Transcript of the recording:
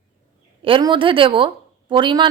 এর মধ্যে দেব পরিমাণ।